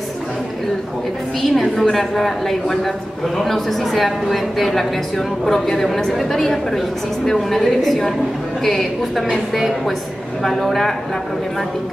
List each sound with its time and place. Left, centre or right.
1.5 s a woman's voice: centre